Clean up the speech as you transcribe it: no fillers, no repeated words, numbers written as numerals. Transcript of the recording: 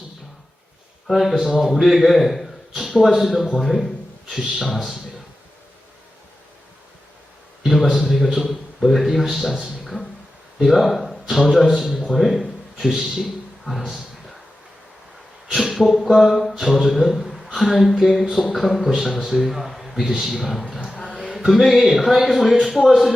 하나님께서 우리에게 축복할 수 있는 권을 주시지 않았습니다. 이런 말씀 드리니까 좀 머리가 띵하시지 않습니까? 내가 저주할 수 있는 권을 주시지 않았습니다. 축복과 저주는 하나님께 속한 것이라는 것을 믿으시기 바랍니다. 분명히 하나님께서 우리에게 축복할 수 있는